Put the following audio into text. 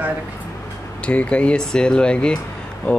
ठीक है, ये सेल रहेगी।